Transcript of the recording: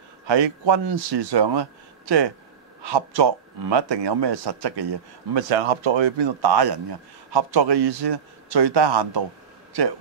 喺軍事上咧，即係合作唔一定有咩實質嘅嘢，唔係成日合作去邊度打人嘅。合作嘅意思咧，最低限度即係。